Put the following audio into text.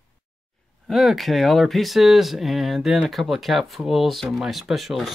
Okay, all our pieces, and then a couple of capfuls of my special